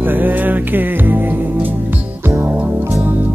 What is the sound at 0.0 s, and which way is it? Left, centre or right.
Music, right.